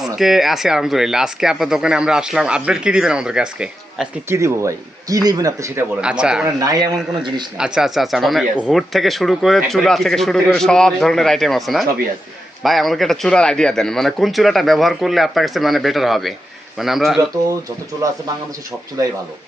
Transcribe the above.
আজকে আছি আলহামদুলিল্লাহ। আজকে আপনার দোকানে আমরা আসলাম, আপডেট কি দিবেন আমাদেরকে আজকে? আজকে কি দিব ভাই, কি নেবেন আপনি সেটা বলেন। আমার দোকানে নাই এমন কোনো জিনিস নাই। আচ্ছা আচ্ছা আচ্ছা, মানে সবই আছে। হুড থেকে শুরু করে চুলা থেকে শুরু করে সব ধরনের আইটেম আছে না? সবই আছে। ভাই আমাদেরকে একটা চুলার আইডিয়া দেন, মানে কোন চুলাটা ব্যবহার করলে আপনার কাছে মানে বেটার হবে, মানে আমরা চুলা তো যত চুলা আছে বাংলাদেশে সব চুলাই ভালো।